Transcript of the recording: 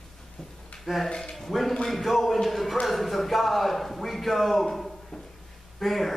That when we go into the presence of God, we go bare.